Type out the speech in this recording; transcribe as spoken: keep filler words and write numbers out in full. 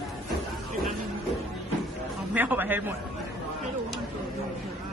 เอาไม่เอาไปให้หมด ไม่รู้ว่ามันคือ